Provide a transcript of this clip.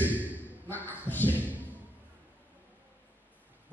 Na ahwɛ.